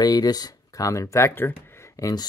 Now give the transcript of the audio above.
Greatest common factor. And